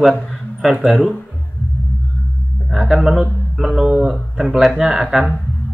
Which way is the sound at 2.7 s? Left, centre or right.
Centre.